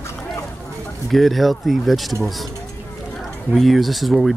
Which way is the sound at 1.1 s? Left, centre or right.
Centre.